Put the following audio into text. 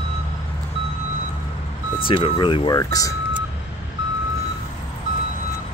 Let's see if it really works.